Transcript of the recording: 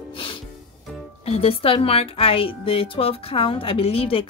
The Studmark, the 12 count, I believe they